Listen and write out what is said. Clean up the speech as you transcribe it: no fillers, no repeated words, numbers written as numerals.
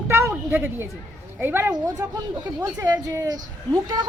মুখটাও ঢেকে দিয়েছে। এইবারে ও যখন ওকে বলছে যে মুখটা যখন